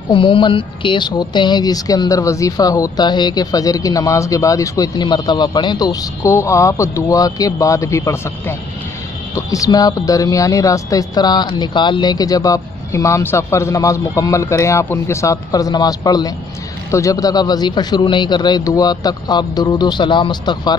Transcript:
उमूमन case होते हैं जिसके अंदर वज़ीफ़ा होता है कि फ़जर की नमाज़ के बाद इसको इतनी मरतबा पढ़ें, तो उसको आप दुआ के बाद भी पढ़ सकते हैं। तो इसमें आप दरमियानी रास्ता इस तरह निकाल लें कि जब आप इमाम साहब फ़र्ज़ नमाज़ मुकम्मल करें, आप उनके साथ फ़र्ज़ नमाज़ पढ़ लें, तो जब तक आप वज़ीफ़ा शुरू नहीं कर रहे दुआ तक आप दुरूद व सलाम इस्तिग़फ़ार।